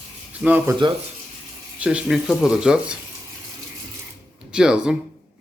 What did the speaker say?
Şimdi ne yapacağız? Çeşmeyi kapatacağız. Cihazım.